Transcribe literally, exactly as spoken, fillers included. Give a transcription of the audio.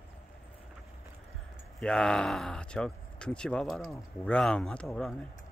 야, 저 등치 봐봐라. 우람하다, 우람해.